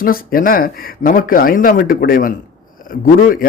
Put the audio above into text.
ஏன்னா நமக்கு 5ஆம் வீட்டுக்குடையவன் குரு.